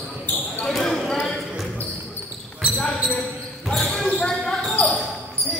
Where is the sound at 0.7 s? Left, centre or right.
Centre.